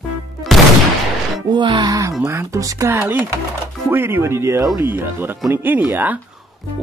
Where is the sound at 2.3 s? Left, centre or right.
Right.